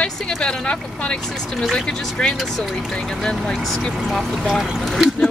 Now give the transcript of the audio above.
Nice thing about an aquaponic system is I could just drain the silly thing and then like scoop them off the bottom, and there's no